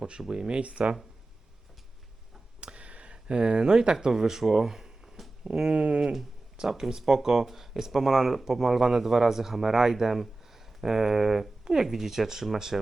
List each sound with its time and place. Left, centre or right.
0.0 s speech: centre
2.6 s a sound: right
4.0 s speech: centre
5.6 s speech: right
6.6 s speech: centre